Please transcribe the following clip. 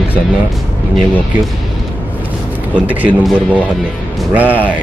Ke sana menyewa cube, kontak si nombor bawah ni. Alright.